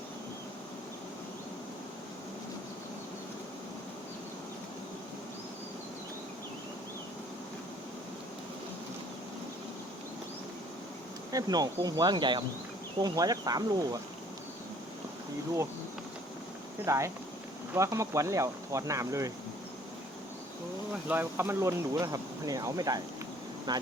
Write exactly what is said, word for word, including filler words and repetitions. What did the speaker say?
ให้พี่น้องโคงหัวใหญ่ครับโคงหัวจักสามโลอ่ะ สี่โล ใช่ได้ ลอยเข้ามากวนแล้วถอดน้ำเลย โอ้ยลอยเขามันลนดูนะครับอันนี้เอาไม่ได้ น่า